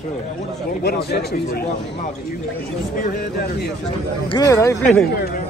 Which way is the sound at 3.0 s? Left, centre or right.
Left.